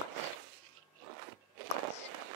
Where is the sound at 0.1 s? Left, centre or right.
Right.